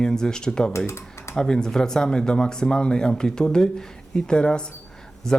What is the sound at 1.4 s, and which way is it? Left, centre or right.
Speech, centre.